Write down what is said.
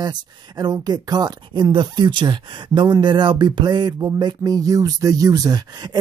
And I won't get caught in the future. Knowing that I'll be played will make me use the user.